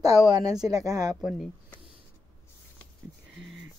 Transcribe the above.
Tawanan sila kahapon eh.